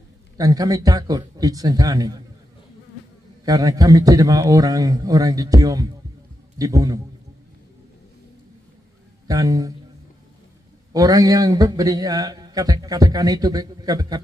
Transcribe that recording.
Dan kami takut di Sentani karena kami tidak mau orang-orang di Tiom dibunuh. Dan orang yang katakan itu.